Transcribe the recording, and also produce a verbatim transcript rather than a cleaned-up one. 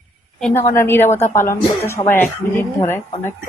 এর নীরবতা পালন করছে সবাই এক মিনিট ধরে অনেক।